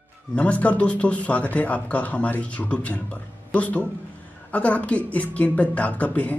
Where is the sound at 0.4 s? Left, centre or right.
Centre.